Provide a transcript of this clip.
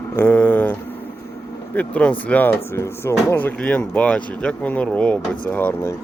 Під трансляцію, все, може, клієнт бачить, як воно робиться гарненько.